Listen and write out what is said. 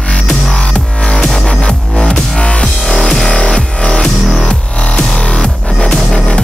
(no speech)